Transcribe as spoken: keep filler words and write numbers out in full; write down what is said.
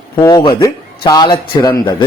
போவது சாலச் சிறந்தது.